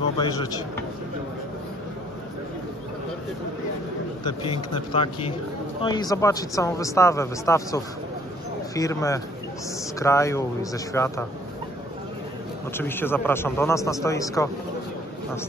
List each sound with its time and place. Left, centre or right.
0.2 s a man's voice: centre
4.2 s a man's voice: centre
12.7 s a man's voice: centre